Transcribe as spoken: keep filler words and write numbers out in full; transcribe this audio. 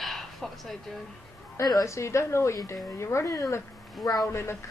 Fuck's sake, Joe. Anyway, so you don't know what you're doing. You're running in a round in a